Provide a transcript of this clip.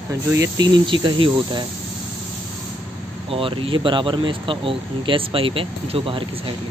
जो ये 3 इंची का ही होता है। और ये बराबर में इसका गैस पाइप है जो बाहर की साइड में।